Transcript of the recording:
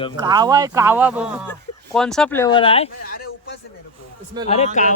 कावा आहे, कावा बघू. कोणसा फ्लेवर आहे? अरे.